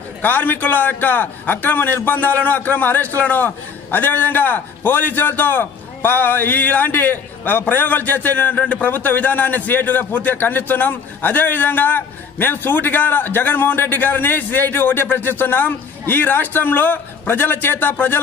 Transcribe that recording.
కార్మికుల యొక్క అక్రమ నిర్బంధాలను, అక్రమ అరెస్టులను, అదేవిధంగా పోలీసులతో ఇలాంటి ప్రయోగాలు చేసేటటువంటి ప్రభుత్వ విధానాన్ని సిఐటియుగా పూర్తిగా ఖండిస్తున్నాం. అదేవిధంగా మేము సూటిగా జగన్మోహన్ రెడ్డి గారిని సిఐటి ఒకటే ప్రశ్నిస్తున్నాం. ఈ రాష్ట్రంలో ప్రజల చేత ప్రజల